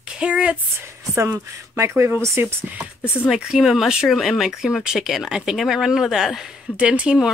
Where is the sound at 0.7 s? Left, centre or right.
Right.